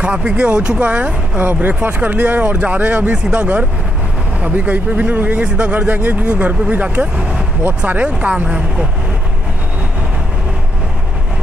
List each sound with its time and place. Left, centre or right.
0.0 s speech: right
1.4 s speech: right